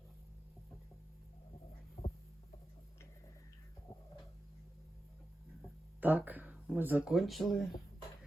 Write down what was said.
Так, ми закончили.